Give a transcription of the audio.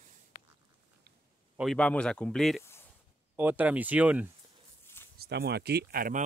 Hoy vamos a cumplir otra misión. Estamos aquí armados.